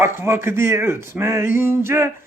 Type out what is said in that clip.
Vak vak diye ötmeyince.